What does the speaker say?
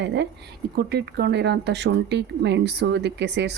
ಇದೆ. ಈ ಕುಟ್ಟಿಟ್ಕೊಂಡಿರೋಂಥ ಶುಂಠಿ, ಮೆಣಸು ಇದಕ್ಕೆ.